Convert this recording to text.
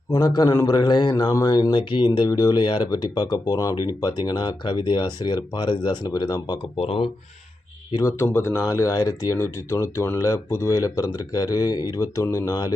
வணக்கம் நண்பர்களே, நாம் இன்னைக்கு இந்த வீடியோவில் யாரை பற்றி பார்க்க போகிறோம் அப்படின்னு பார்த்தீங்கன்னா, கவிதை ஆசிரியர் பாரதிதாசனை பற்றி தான் பார்க்க போகிறோம். 29/4/1891 புதுவையில் பிறந்திருக்காரு. 21/4.